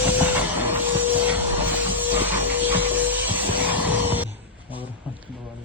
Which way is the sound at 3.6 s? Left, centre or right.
Centre.